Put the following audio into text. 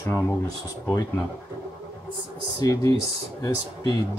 Mogli su spojiti na CD, SPD.